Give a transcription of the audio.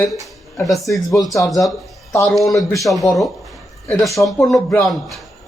একটা 6 volt charger, তারও অনেক বিশাল বড়। এটা সম্পূর্ণ ব্র্যান্ড।